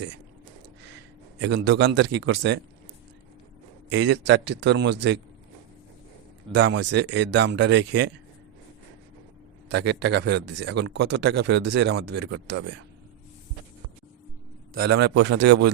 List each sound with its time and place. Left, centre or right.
1.4 s speech: right
3.8 s speech: right
6.5 s speech: right
9.6 s speech: right
14.7 s speech: right